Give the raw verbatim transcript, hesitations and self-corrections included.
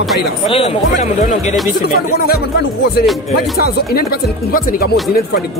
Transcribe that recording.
Virus. Kodi mukufuna mundionongere business? Sindifuna ndikuononga, ndifuna ndikukonzereni. Mwachitsanzo, ine ndipatseni ndipatseni kamodzi, ine ndifuna.